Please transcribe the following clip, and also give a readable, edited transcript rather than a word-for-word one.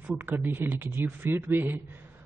Foot करनी है, लेकिन ये फीट में है।